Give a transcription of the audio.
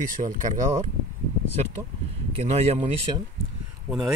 Al cargador, ¿cierto? Que no haya munición. Una vez